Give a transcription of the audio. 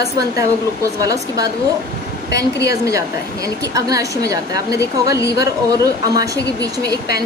रस बनता है वो ग्लूकोज वाला, उसके बाद वो पैनक्रियाज में जाता है, यानी कि अग्नाशय में जाता है। आपने देखा होगा लीवर और अमाशय के बीच में एक।